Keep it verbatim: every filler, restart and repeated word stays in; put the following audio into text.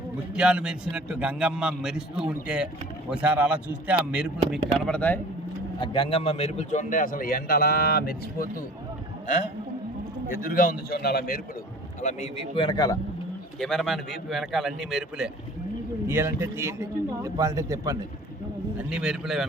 ముత్యాలు మెరిసినట్టు గంగమ్మ మెరుస్తూ ఉంటే ఒకసారి అలా చూస్తే ఆ మెరుపులు మీకు కనబడతాయి. ఆ గంగమ్మ మెరుపులు చూడండి, అసలు ఎండ అలా మెరిసిపోతూ ఆ? ఎదురుగా ఉంది చూడండి అలా మెరుపులు. అలా మీ వీపు వెనకాల, కెమెరామ్యాన్ వీపు వెనకాల అన్నీ మెరుపులే. తీయాలంటే తీయండి, తిప్పాలంటే తిప్పండి, అన్నీ మెరుపులే.